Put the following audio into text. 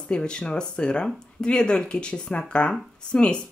Сливочного сыра, 2 дольки чеснока, смесь.